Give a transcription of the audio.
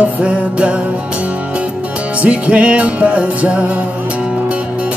Welfare dime, 'cause he can't buy a job.